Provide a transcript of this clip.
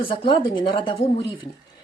Закладені на родовому рівні.